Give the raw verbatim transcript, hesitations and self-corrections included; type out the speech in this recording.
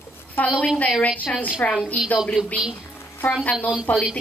Following directions from E W B, from a non-political